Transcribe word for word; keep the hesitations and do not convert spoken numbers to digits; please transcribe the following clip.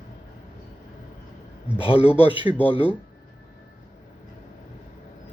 ভালোবাসি বলো।